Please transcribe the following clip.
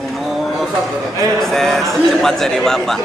Umur, sukses, cepat jadi bapak.